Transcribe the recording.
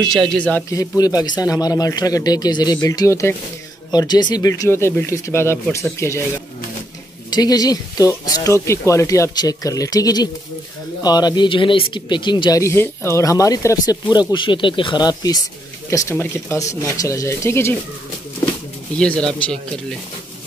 Charges आपके हैं। पूरे पाकिस्तान हमारा माल ट्रक अड्डे के ज़रिए बिल्टी होते हैं और जैसे ही बिल्टी होते हैं बिल्टी उसके बाद आपको व्हाट्सअप किया जाएगा। ठीक है जी। तो स्टॉक की क्वालिटी आप चेक कर ले। ठीक है जी। और अभी जो है ना इसकी पैकिंग जारी है और हमारी तरफ से पूरा कोशिश होता है कि ख़राब पीस कस्टमर के पास ना चला जाए। ठीक है जी। ये ज़रा आप चेक कर लें।